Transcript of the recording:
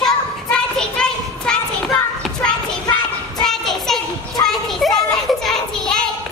23, 24, 25, 26, 27, 28.